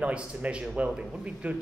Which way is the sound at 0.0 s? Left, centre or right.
Right.